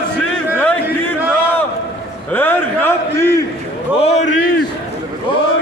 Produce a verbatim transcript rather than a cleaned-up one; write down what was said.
Δεν γυρνά, εργάτη, χωρίς.